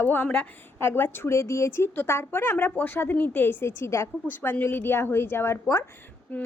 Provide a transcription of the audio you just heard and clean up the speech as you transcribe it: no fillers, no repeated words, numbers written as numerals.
আমরা একবার ছুঁড়ে দিয়েছি। তো তারপরে আমরা প্রসাদ নিতে এসেছি। দেখো পুষ্পাঞ্জলি দেওয়া হয়ে যাওয়ার পর।